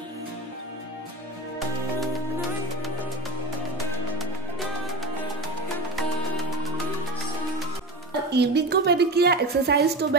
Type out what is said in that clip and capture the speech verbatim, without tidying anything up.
Evening को मैंने किया एक्सरसाइज, तो मैं।